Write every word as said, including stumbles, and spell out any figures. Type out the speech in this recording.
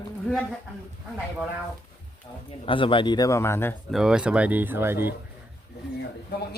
เพื่อนอันข้างในบ่เรา เอาสบายดีได้อประมาณเด้อโดยสบายดีสบายดี บ่.